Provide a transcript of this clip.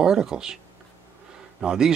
Particles. Now these